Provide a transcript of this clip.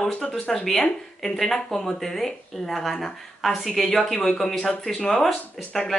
Gusto, tú estás bien, entrena como te dé la gana. Así que yo aquí voy con mis outfits nuevos, está claro.